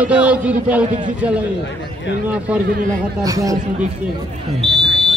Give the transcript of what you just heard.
जिरी प्राविधिक शिक्षालाई खेलमा फर्किने लगातार प्रयासमा दीक्षित।